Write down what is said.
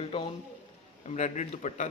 Tone embroidered dupatta.